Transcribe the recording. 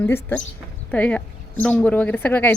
दिसतं. तर ह्या डोंगर वगैरे सगळं काही.